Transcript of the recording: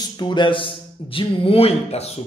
Misturas de muita